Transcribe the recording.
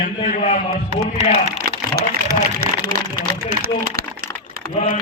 అందరూ కూడా మనస్ఫూర్తిగా మరొకసారి చేతులు జోడించి నమస్కరిస్తూ ఇవాళ.